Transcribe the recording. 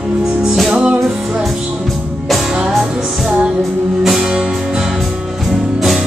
'Cause it's your reflection I desire.